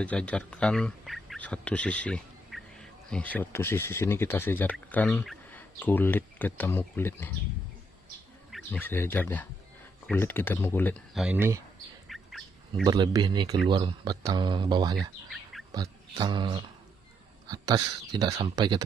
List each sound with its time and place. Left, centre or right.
0.0 s speech: centre
8.5 s speech: centre
11.2 s speech: centre
12.1 s bird: centre
12.8 s speech: centre
15.0 s speech: centre
15.7 s speech: centre